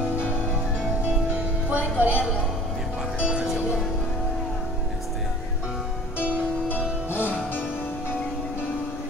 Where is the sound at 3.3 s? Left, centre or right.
Centre.